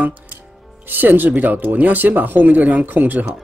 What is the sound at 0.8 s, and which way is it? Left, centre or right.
Speech, right.